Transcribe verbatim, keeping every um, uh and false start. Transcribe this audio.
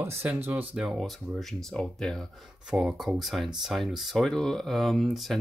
Sensors. There are also versions out there for cosine sinusoidal um, sensors.